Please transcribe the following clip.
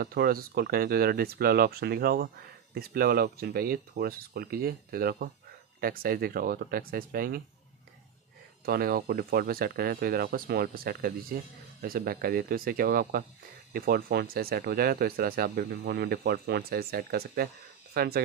थोड़ा सा स्क्रॉल करें तो इधर डिस्प्ले वाला ऑप्शन दिख रहा होगा, डिस्प्ले वाला ऑप्शन पे आइए, थोड़ा सा स्क्रॉल कीजिए तो इधर आपको टेक्स्ट साइज़ दिख रहा होगा, तो टेक्स्ट साइज़ पे आएंगे तो आने का आपको डिफ़ॉल्ट पे सेट करना है, तो इधर आपको स्मॉल पे सेट कर दीजिए, ऐसे बैक कर दीजिए। तो इससे क्या होगा, आपका default font size set हो जाएगा। तो इस तरह से आप भी अपने फ़ोन में default font size set कर सकते हैं। तो फ्रेंड्स।